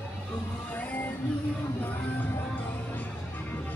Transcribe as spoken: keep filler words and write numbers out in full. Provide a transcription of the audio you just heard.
微笑むまで。